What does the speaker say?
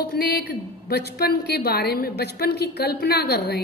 अपने एक बचपन के बारे में, बचपन की कल्पना कर रहे।